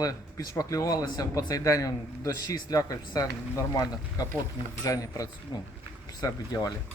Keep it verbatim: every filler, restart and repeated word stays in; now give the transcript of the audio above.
Підшпаклювалися по цей день, он, дощі, слякоть, все нормально. Капот, ну, вже не працює, ну, все в ідеалі.